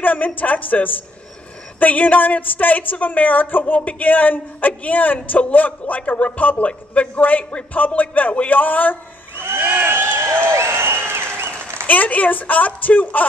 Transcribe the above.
In Texas, the United States of America will begin again to look like a republic, the great republic that we are. It is up to